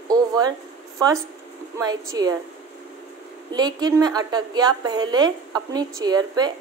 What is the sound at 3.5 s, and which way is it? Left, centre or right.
A woman's voice, centre.